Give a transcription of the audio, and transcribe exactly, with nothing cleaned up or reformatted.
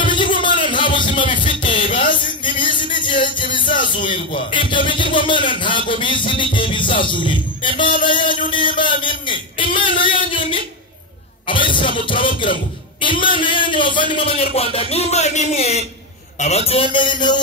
Ibigirwamana nta buzima bifite. Ntibazi- ntibizi n'igihe igihe bizazurirwa. Ibyo bigirwamana ntago bizi n'igihe bizazurirwa. Imana yanyu ni Imana imwe. Imana yanyu ni, Abayisilamu turababwira ngo Imana yanyu, bavandimwe Abanyarwanda, ni Imana imwe. Abatemera imperuka.